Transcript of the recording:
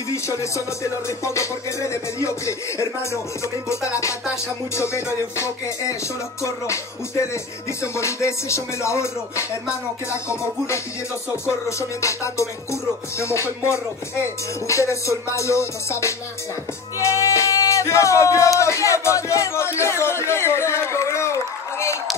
Division, eso no te lo respondo porque es de mediocre. Hermano, no me importa la pantalla, mucho menos el enfoque, yo los corro, ustedes dicen boludeces, yo me lo ahorro. Hermano, quedan como burros pidiendo socorro. Yo mientras tanto me escurro, me mojo el morro, ustedes son malos, no saben nada. Tiempo, tiempo, tiempo, tiempo, tiempo, tiempo, tiempo, bro. Ok.